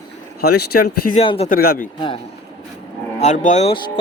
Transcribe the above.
Holstein Friesian জাতের গাভী। হ্যাঁ হ্যাঁ। আর বয়স?